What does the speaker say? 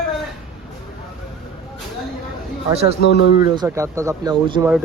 अशाच नवनवीन व्हिडिओसाठी आत्ताच आपल्या ओजी.